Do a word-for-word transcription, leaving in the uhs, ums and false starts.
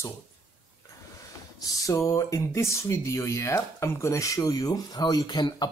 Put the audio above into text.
So in this video, yeah, I'm gonna show you how you can